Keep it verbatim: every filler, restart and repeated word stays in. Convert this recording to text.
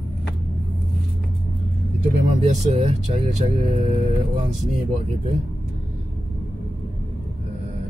Itu memang biasa eh, cara-cara orang sini bawa kereta. Uh,